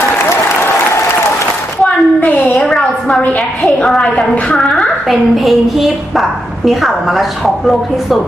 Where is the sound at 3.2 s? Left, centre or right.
Centre.